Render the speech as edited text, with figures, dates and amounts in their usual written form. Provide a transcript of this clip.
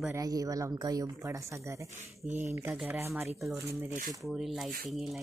है ये वाला उनका ये बड़ा सा घर है, ये इनका घर है। हमारी कॉलोनी में देखिए पूरी लाइटिंग ही।